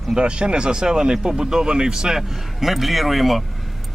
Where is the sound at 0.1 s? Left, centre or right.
Right; by 3.4 s centre.